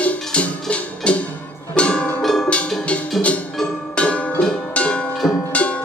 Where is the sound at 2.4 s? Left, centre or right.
Centre.